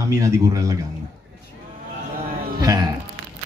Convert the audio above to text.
Mina di Gurren Lagann.